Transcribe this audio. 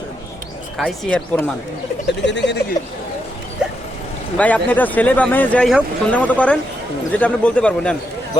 খাইছি এর প্রমাণ। এদিকে এদিকে এদিকে। ভাই আপনি এটা ছেলে বা মেয়ে যাই হোক সুন্দর মতো করেন, যেটা আপনি বলতে পারবেন। নেন।